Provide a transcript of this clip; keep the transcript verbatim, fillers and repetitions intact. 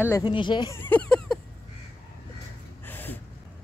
അല്ലേ സിനീഷേ?